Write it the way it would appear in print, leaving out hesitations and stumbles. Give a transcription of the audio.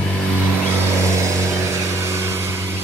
(no speech)